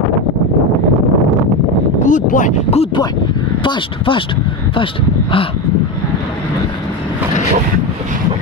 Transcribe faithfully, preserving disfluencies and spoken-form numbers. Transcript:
Good boy, good boy, fast fast fast. हाँ।